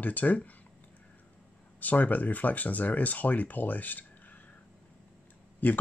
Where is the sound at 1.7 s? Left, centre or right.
Left.